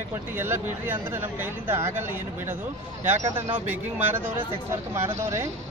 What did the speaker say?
ಕೊಟ್ಟು ಎಲ್ಲ ಬಿಡ್ರಿ ಅಂದ್ರೆ ನಮ್ಮ ಕೈಲಿಂದ ಆಗಲ್ಲ ಏನು ಬಿಡೋದು. ಯಾಕಂದ್ರೆ ನಾವು ಬೆಗ್ಗಿಂಗ್ ಮಾಡೋದವ್ರೆ, ಸೆಕ್ಸ್ ವರ್ಕ್ ಮಾಡೋದವ್ರೆ.